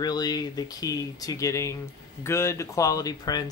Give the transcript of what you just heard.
Really the key to getting good quality prints.